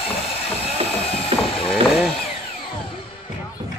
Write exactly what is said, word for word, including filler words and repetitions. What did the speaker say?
Oke.